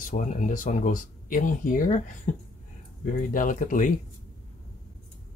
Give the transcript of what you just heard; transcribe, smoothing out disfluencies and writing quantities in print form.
This one and this one goes in here very delicately.